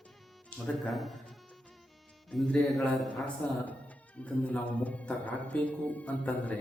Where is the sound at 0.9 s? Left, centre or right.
Centre.